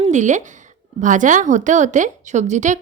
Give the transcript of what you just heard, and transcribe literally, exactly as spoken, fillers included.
দিলে ভাজা হতে হতে সবজিটা।